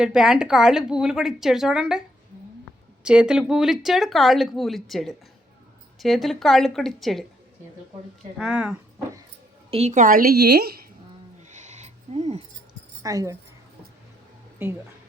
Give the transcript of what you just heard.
Pant కాళ్ళకి పువ్వులు కూడా ఇచ్చాడు చూడండి. చేతులకు పువ్వులు ఇచ్చాడు, కాళ్ళకి పువ్వులు ఇచ్చాడు, చేతులకు కాళ్ళకి కూడా ఇచ్చాడు. చేతులు కూడా ఇచ్చాడు. ఈ కాళ్ళు ఇయ్యి. అయ్యో ఇగో.